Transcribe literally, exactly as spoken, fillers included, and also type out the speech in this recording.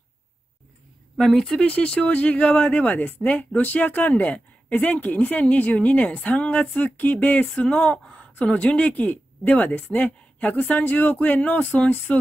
まあ、三菱商事側ではですね、ロシア関連、前期にせんにじゅうにねんさんがつ期ベースのその純利益ではですね、ひゃくさんじゅうおくえんの損失を。